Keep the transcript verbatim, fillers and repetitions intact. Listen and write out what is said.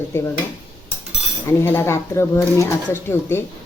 करते बघा. आणि ह्याला रात्रभर मी असंच ठेवते.